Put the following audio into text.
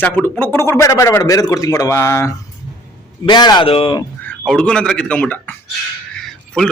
ಸಾಕ್ಬಿಟ್ಟು ಕುಡು ಕುಡು ಕುಡು, ಬೇಡ ಬೇಡ ಬೇಡ, ಬೇರೆದು ಕೊಡ್ತೀನಿ ಕೊಡವಾ, ಬೇಡ. ಅದು ಆ ಹುಡುಗನ ಹತ್ರ ಕಿತ್ಕೊಂಬಿಟ್ಟ. ಫುಲ್.